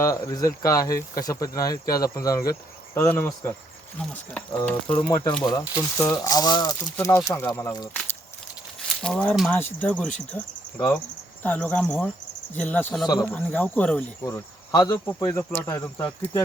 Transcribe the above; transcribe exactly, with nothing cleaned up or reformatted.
Result काय आहे, कशा पद्धतीने आहे, ते आज आपण जाणून घेत. दादा नमस्कार. नमस्कार. अं, थोडं मोठ्यानं बोला. तुमचं आवा तुमचं नाव सांगा आम्हाला अगोदर. पवार महासिद्ध गुरुसिद्ध. गाव? तालुका मोहोळ, जिल्हा सोलापूर सोलापूर. आणि गाव कोरवली. बरोबर. हा जो पपईचा प्लॉट आहे तुमचा किती?